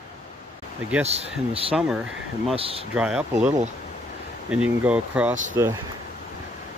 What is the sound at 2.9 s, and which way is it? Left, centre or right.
Speech, centre.